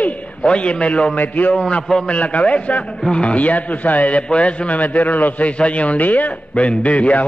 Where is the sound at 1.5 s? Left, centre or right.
Centre.